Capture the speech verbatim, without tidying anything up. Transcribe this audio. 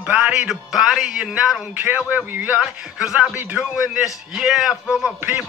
Body to body, and I don't care where we are, cause I be doing this, yeah, for my people.